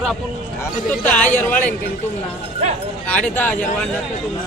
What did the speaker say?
आपण तो 10,000 वाढेन का तुम्हाला, 10,500 वाढणार तो तुम्हाला.